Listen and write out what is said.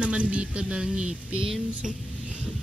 Naman dito ng ngipin. So,